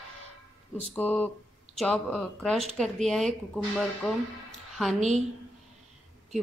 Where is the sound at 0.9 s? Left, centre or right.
Centre.